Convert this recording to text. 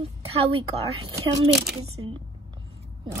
Kawigar. I can't make this in. No.